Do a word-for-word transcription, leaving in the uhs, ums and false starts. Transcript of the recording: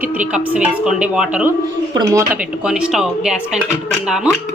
Three cups వేసుకోండి water. ఇప్పుడు మూత పెట్టుకొని స్టవ్ గ్యాస్ పైన పెట్టుకుందాము.